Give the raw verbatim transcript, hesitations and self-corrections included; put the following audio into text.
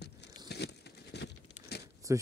Coś.